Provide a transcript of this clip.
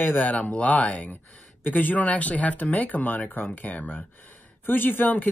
That I'm lying, because you don't actually have to make a monochrome camera. Fujifilm could